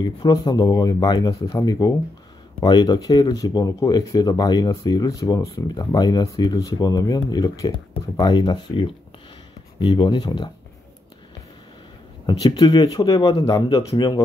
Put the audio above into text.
여기 플러스 3 넘어가면 마이너스 3이고 y에다 k를 집어넣고 x에다 마이너스 2를 집어넣습니다. 마이너스 2를 집어넣으면 이렇게, 그래서 마이너스 6. 2번이 정답. 집들이에 초대받은 남자 2명과